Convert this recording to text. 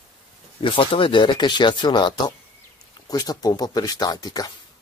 Vi ho fatto vedere che si è azionato questa pompa peristaltica.